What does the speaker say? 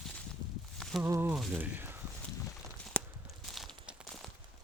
Oh, nee.